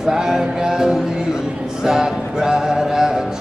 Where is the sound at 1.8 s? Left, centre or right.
Centre.